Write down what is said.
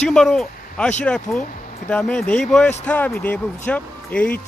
지금 바로 RC라이프, 그 다음에 네이버의 스타비, 네이버 우샵.